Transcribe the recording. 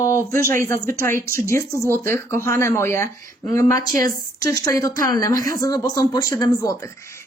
Powyżej zazwyczaj 30 zł, kochane moje, macie czyszczenie totalne magazynu, bo są po 7 zł.